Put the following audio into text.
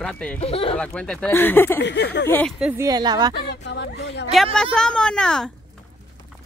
A la cuenta de tres. Este sí es la va. ¿Qué pasó, mona?